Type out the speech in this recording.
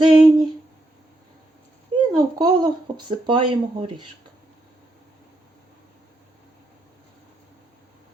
Сині. І навколо обсипаємо горішки.